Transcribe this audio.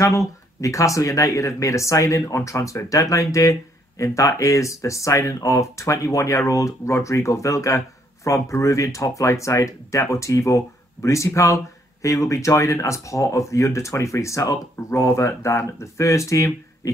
Channel. Newcastle United have made a signing on transfer deadline day, and that is the signing of 21-year-old Rodrigo Vilca from Peruvian top flight side Deportivo Municipal. He will be joining as part of the under-23 setup rather than the first team. He